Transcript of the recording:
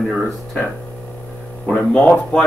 Nearest tenth. When I multiply